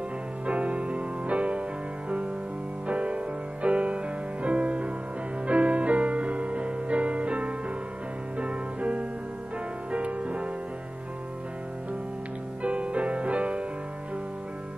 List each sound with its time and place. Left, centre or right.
0.5 s music: right
2.9 s music: right
12.6 s music: right